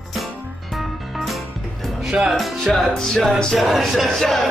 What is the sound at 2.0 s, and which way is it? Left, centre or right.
Music, centre.